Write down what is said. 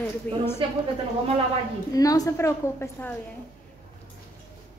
Pero no te apures, que te lo vamos a lavar allí. No se preocupe, está bien.